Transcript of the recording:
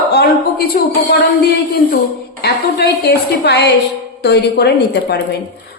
অল্প কিছু উপকরণ দিয়েই কিন্তু এতটাই টেস্টি পায়েস তৈরি করে নিতে পারবেন।